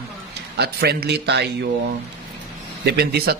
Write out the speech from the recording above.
At friendly tayo. Depende sa